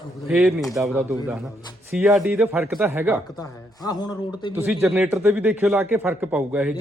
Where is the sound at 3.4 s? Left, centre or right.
Centre.